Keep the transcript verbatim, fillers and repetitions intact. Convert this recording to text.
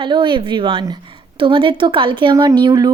Hello everyone, তোমাদের তো কালকে আমার নিউ লুক।